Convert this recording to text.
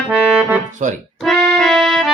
Sorry.